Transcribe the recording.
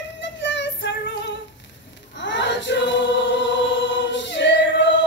Nümla saro. Ajung shiro.